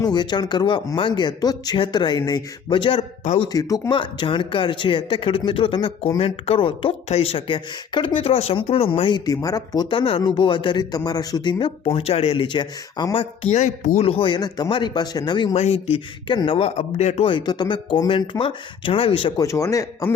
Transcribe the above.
વેચાણ કરવા માંગે તો છેતરાય નહીં, બજાર ભાવથી ટૂંકમાં જાણકાર છે તે ખેડૂત મિત્રો તમે કોમેન્ટ કરો તો થઈ શકે. ખેડૂત મિત્રો, આ સંપૂર્ણ માહિતી મારા પોતાના અનુભવ આધારિત તમારા સુધી મેં પહોંચાડેલી છે. આમાં ક્યાંય ભૂલ હોય અને તમારી પાસે નવી માહિતી કે નવા અપડેટ હોય તો તમે કોમેન્ટમાં જણાવી શકો છો અને અમે.